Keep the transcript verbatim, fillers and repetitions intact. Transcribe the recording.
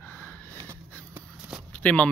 Tutaj mamy